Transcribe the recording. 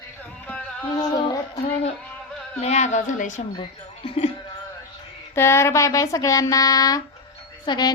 हो, लय आगाव झालाय शंभू. तर बाय बाय सगळ्यांना. सगळ्यांनी.